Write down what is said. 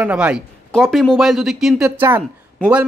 না ভাই, copy mobile যদি কিনতে চান, মোবাইল।